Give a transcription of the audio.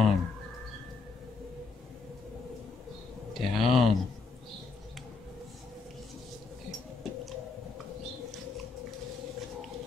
Down.